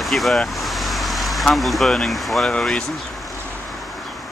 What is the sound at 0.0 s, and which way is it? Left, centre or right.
Speech, centre.